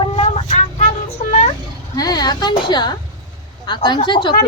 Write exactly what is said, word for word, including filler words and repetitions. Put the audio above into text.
ওর নাম আকাঙ্ক্ষা না? হ্যাঁ, আকাঙ্ক্ষা, আকাঙ্ক্ষা চক্র।